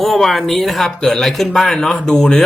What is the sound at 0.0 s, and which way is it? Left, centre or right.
Speech, centre.